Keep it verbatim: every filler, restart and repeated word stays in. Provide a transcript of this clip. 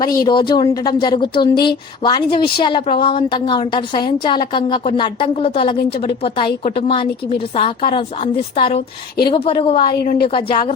మరి ఈ రోజు ఉండటం జరుగుతుంది. వాణిజ్య విషయాల ప్రభావవంతంగా ఉంటారు. స్వయంచాలకంగా కొన్ని అడ్డంకులు తొలగించబడిపోతాయి. కుటుంబానికి మీరు సహకారం అందిస్తారు. ఇరుగు పొరుగు వారి నుండి ఒక జాగ్రత్త.